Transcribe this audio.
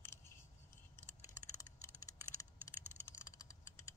(no speech)